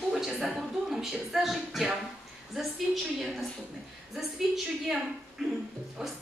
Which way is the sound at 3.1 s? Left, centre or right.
Centre.